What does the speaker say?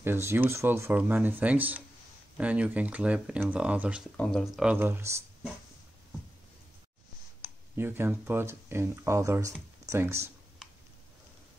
Is useful for many things, and you can clip in the others. You can put in other things.